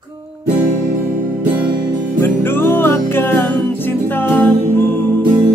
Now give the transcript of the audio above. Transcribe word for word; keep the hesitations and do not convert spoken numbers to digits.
Menduakan cintamu.